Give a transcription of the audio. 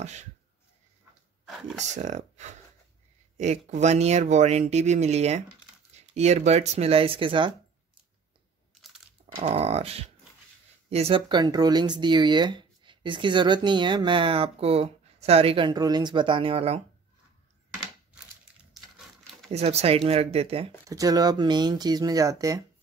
ये सब एक 1 ईयर वारंटी भी मिली है, ईयरबड्स मिला है इसके साथ, और ये सब कंट्रोलिंग्स दी हुई है। इसकी ज़रूरत नहीं है, मैं आपको सारी कंट्रोलिंग्स बताने वाला हूँ। ये सब साइड में रख देते हैं। तो चलो अब मेन चीज़ में जाते हैं।